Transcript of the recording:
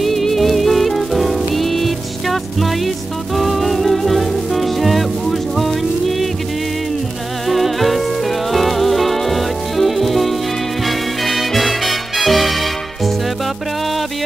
Být šťastná jistotou, že už ho nikdy neztratím. Třeba právě.